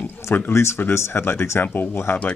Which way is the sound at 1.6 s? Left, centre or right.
Left.